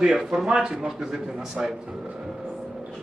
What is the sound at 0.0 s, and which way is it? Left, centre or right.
A man's voice, centre.